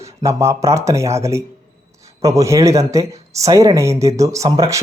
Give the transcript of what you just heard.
ನಮ್ಮ ಪ್ರಾರ್ಥನೆಯಾಗಲಿ. ಪ್ರಭು ಹೇಳಿದಂತೆ ಸೈರಣೆಯಿಂದಿದ್ದು ಸಂರಕ್ಷ.